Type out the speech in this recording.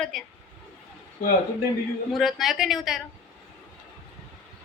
ત્યાં. કોઈ હતું જ નહીં બીજું. મુહૂર્તનો એક નહીં ઉતારો.